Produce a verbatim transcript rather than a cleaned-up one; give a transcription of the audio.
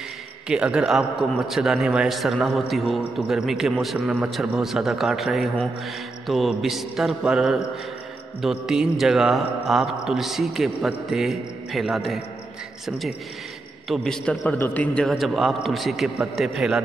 कि अगर आपको मच्छरदानी मयस्सर ना होती हो तो गर्मी के मौसम में मच्छर बहुत ज़्यादा काट रहे हों तो बिस्तर पर दो तीन जगह आप तुलसी के पत्ते फैला दें, समझे। तो बिस्तर पर दो तीन जगह जब आप तुलसी के पत्ते फैला।